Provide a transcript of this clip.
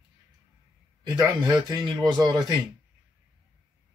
ادعم هاتين الوزارتين.